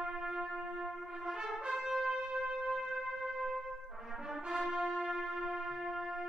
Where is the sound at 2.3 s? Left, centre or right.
Right.